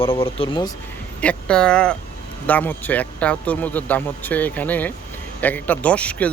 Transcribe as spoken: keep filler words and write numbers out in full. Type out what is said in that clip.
বড় বড় তরমুজ। একটা দাম হচ্ছে, একটা তরমুজের দাম হচ্ছে এখানে এক একটা দশ কেজি।